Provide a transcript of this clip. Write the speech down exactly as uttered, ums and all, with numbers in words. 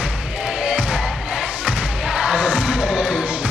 Ez az integetős.